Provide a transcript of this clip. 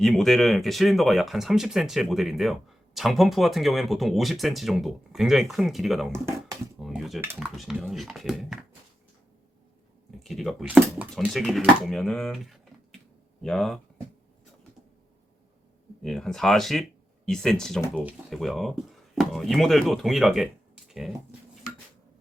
이 모델은 이렇게 실린더가 약 한 30cm의 모델인데요. 장펌프 같은 경우에는 보통 50cm 정도 굉장히 큰 길이가 나옵니다. 이 제품 보시면 이렇게 길이가 보이시죠? 전체 길이를 보면은 약 한 42cm 정도 되고요. 이 모델도 동일하게 이렇게.